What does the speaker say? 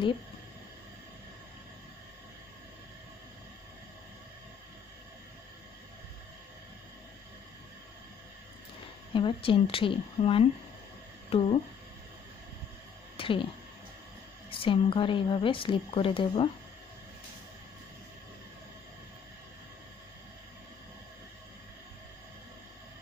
এবার chain 3, 1 2 3, same ঘরে এইভাবে স্লিপ করে দেব।